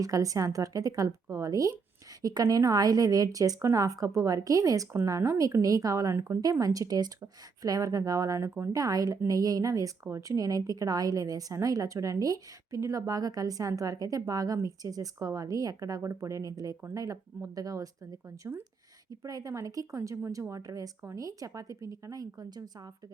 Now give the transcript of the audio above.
కలిసేంతవరకు అయితే కలుపుకోవాలి. ఇక్కడ నేను ఆయిల్ వేడి చేసుకొని హాఫ్ కప్పు వరకు వేసుకున్నాను. మీకు నెయ్యి కావాలనుకుంటే, మంచి టేస్ట్ ఫ్లేవర్గా కావాలనుకుంటే ఆయిల్ నెయ్యి అయినా వేసుకోవచ్చు. నేనైతే ఇక్కడ ఆయిలే వేసాను. ఇలా చూడండి, పిండిలో బాగా కలిసేంత వరకు అయితే బాగా మిక్స్ చేసేసుకోవాలి. ఎక్కడా కూడా పొడి అనేది లేకుండా ఇలా ముద్దగా వస్తుంది కొంచెం. ఇప్పుడైతే మనకి కొంచెం కొంచెం వాటర్ వేసుకొని చపాతీ పిండి కన్నా ఇంకొంచెం సాఫ్ట్గా.